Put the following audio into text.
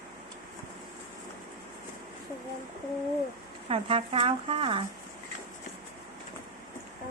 สีชมพู ค่ะทากาวค่ะ